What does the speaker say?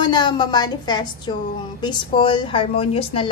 Na ma-manifest yung peaceful, harmonious na